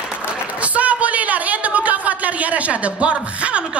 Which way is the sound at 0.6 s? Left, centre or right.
Right.